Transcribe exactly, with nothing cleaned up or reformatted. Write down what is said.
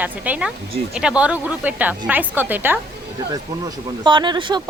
আছে, তাই না? জি। এটা বড় গ্রুপেরটা। প্রাইস কত এটা? এটা প্রাইস পনেরোশো পঞ্চাশ। পনেরোশো।